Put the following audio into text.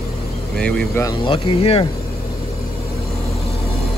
Maybe we've gotten lucky here.